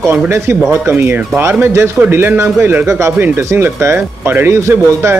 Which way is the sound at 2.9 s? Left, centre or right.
Right.